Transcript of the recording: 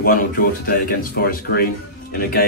1-1 draw today against Forest Green in a game.